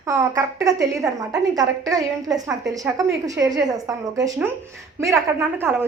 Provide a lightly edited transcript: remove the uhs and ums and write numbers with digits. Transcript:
కరెక్ట్గా తెలియదు అనమాట. నేను కరెక్ట్గా ఈవెంట్ ప్లేస్ నాకు తెలిసాక మీకు షేర్ చేసేస్తాను లొకేషను, మీరు అక్కడ నన్ను కలవచ్చు.